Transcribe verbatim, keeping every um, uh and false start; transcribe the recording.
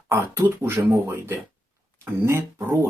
А тут уже мова йде не про